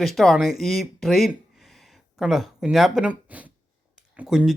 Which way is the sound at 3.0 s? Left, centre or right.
Right.